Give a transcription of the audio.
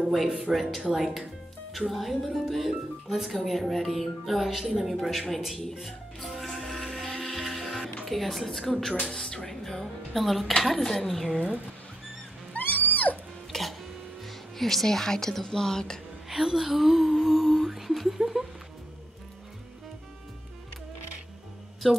Wait for it to like dry a little bit. Let's go get ready. Oh, actually, let me brush my teeth. Okay guys, let's go dressed right now. My little cat is in here. Okay, here, say hi to the vlog. Hello. So